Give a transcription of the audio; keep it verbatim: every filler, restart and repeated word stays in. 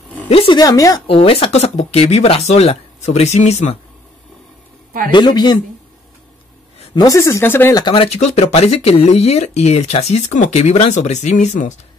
¿Es idea mía o esa cosa como que vibra sola sobre sí misma? Velo bien. Parece que sí. No sé si se alcanza a ver en la cámara, chicos, pero parece que el layer y el chasis como que vibran sobre sí mismos.